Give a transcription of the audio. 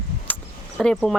రేపు.